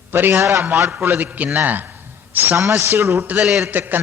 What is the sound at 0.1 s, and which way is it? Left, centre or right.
Speech, right.